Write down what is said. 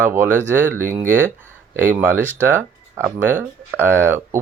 বলে যে লিঙ্গে এই মালিশটা আপনি।